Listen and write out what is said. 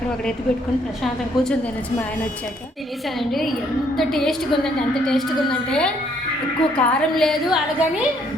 అక్కడ ఎత్తి పెట్టుకుని ప్రశాంతంగా కూర్చొని తినచ్చు. మా ఆయన వచ్చాక తినేసానండి. ఎంత టేస్ట్గా ఉందంటే అంత టేస్ట్గా ఉందంటే, ఎక్కువ కారం లేదు, అలాగని.